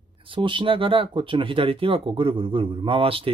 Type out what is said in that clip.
そうしながら、こっちの左手はこうぐるぐるぐるぐる回して。